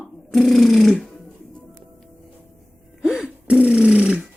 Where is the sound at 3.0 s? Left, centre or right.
Centre.